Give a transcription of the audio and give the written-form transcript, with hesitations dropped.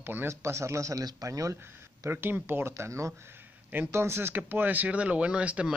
Japonés, pasarlas al español, pero qué importa, ¿no? Entonces, ¿qué puedo decir de lo bueno de este